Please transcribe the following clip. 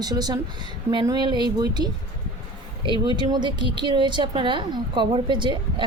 Installation manual এই বইটির মধ্যে কী কী রয়েছে আপনারা কভার পেজে।